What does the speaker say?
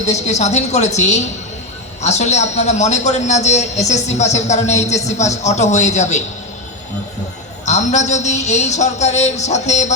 দেশকে স্বাধীন করেছি। আসলে আপনারা মনে করেন না যে এসএসসি পাশের কারণে HSC pass auto হয়ে যাবে। আমরা যদি এই সরকারের সাথে বা